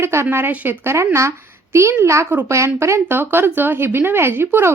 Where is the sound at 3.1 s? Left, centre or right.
Right.